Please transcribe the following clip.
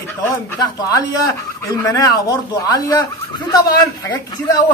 التوائم بتاعته عالية، المناعة برضو عالية. في طبعا حاجات كتير قوي.